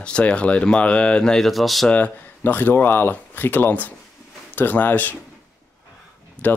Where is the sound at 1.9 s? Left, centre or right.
Left.